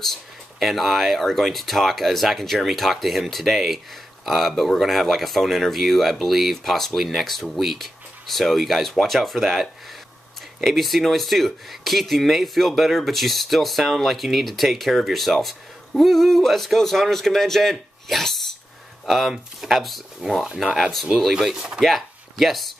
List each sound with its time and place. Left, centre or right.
0.0 s speech: centre
10.7 s speech: centre
20.4 s speech: centre
21.2 s speech: centre